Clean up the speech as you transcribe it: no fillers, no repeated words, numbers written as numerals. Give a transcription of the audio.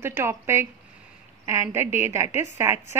The topic and the day, that is SATSAID.